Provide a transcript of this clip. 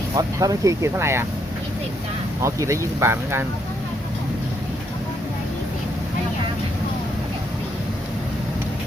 อ๋อถ้าเป็นขีดขีดเท่าไหร่อ่ะ 20จ้า อ๋อขีดละ20 บาทเหมือนกัน ข้าวเหนียว ข้าวเหนียวฟรี